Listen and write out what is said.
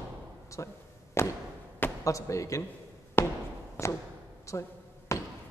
3, 1. Og tilbage igen. 1, 2, 3, 1.